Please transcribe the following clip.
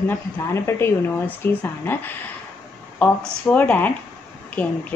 പ്രധാനപ്പെട്ട യൂണിവേഴ്സിറ്റീസാണ് Oxford and Cambridge.